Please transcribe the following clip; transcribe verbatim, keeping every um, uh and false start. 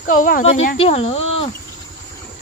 Câu vào thôi nhá. Tiền nữa.